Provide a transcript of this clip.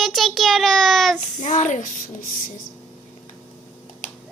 Çekiyoruz. Ne arıyorsunuz siz?